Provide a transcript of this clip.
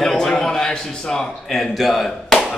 The only one I actually saw. And.